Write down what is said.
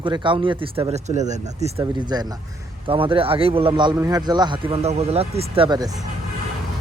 করে কাউনিয়া তিস্তা ব্যারেজ চলে যায় না, তিস্তা ব্রিজ যায় না। তো আমাদের আগেই বললাম লালমনিরহাট জেলা, হাতীবান্ধা উপজেলা, তিস্তা ব্যারেজ।